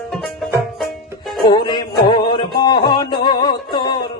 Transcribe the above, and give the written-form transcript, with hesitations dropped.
ওরে মোর মোহন তোর।